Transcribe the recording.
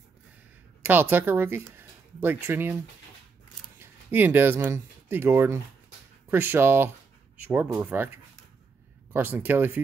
Kyle Tucker, rookie. Blake Trinian. Ian Desmond. D. Gordon. Chris Shaw. Schwarber refractor. Carson Kelly,